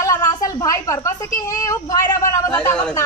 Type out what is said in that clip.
Russell viper কছে কি হে okay ভাইরা বানাবো যাতে আমাকে না।